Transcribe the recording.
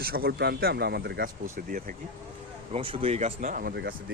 সকল প্রান্তে আমরা আমাদের গাছ পৌঁছে দিয়ে থাকি। এবং শুধু এই গাছ না, আমাদের কাছে।